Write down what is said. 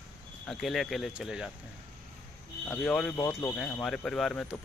अकेले अकेले चले जाते हैं। अभी और भी बहुत लोग हैं हमारे परिवार में तो।